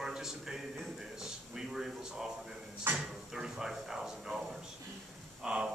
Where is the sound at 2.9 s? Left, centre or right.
Right.